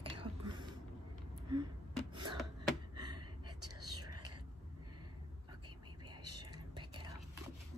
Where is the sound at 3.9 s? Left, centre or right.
Right.